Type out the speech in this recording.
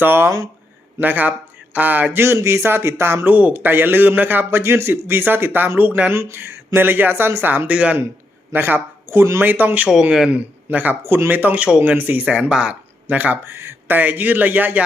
2นะครับ ยื่นวีซ่าติดตามลูก แต่อย่าลืมนะครับว่ายื่นวีซ่าติดตามลูกนั้น ในระยะสั้น 3 เดือนนะครับ คุณไม่ต้องโชว์เงินนะครับ คุณไม่ต้องโชว์เงิน 400,000 บาทนะครับ แต่ยื่นระยะยาว